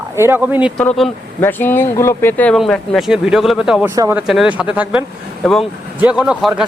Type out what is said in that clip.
এরকমই নিত্য নতুন মেশিনগুলো পেতে এবং মেশিনের ভিডিওগুলো পেতে অবশ্যই আমাদের চ্যানেলের সাথে থাকবেন এবং যে কোনো খড়ঘাস।